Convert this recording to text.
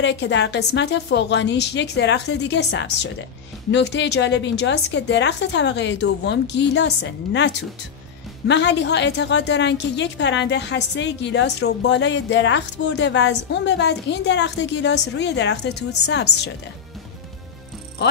که در قسمت فوقانیش یک درخت دیگه سبز شده. نکته جالب اینجاست که درخت طبقه دوم گیلاس، نه توت. محلی ها اعتقاد دارن که یک پرنده هسته گیلاس رو بالای درخت برده و از اون به بعد این درخت گیلاس روی درخت توت سبز شده.